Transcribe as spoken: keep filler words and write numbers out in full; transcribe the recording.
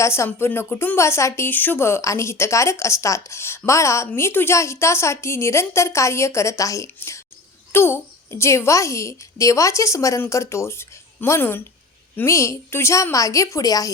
संपूर्ण कुटुंबासाठी शुभ आणि हितकारक असतात. बाळा, मी तुझ्या हितासाठी निरंतर कार्य करत आहे. तू जेव्हाही देवाचे स्मरण करतोस, म्हणून मी तुझ्या मागे पुढे आहे.